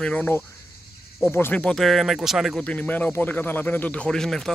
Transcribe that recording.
Πληρώνω οπωσδήποτε ένα εικοσάρικο την ημέρα, οπότε καταλαβαίνετε ότι χωρίς λεφτά.